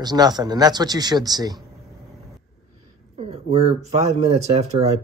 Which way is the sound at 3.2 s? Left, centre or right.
Right.